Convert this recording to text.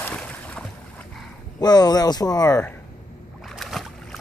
Whoa, that was far.